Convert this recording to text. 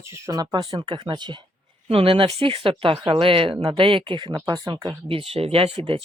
Що на пасинках, наче, ну, не на всіх сортах, але на деяких на пасинках більше в'язь іде.